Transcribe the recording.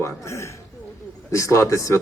Зіслати святого.